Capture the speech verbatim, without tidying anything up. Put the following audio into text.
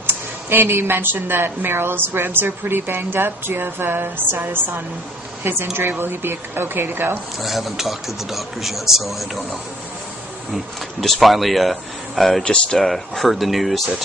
Andy, you mentioned that Merrill's ribs are pretty banged up. Do you have a status on his injury? Will he be okay to go? I haven't talked to the doctors yet, so I don't know. Mm. Just finally, uh, uh, just uh, heard the news that.